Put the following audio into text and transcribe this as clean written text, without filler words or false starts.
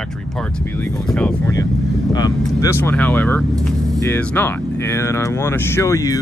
Factory part to be legal in California. This one, however, is not, and I want to show you.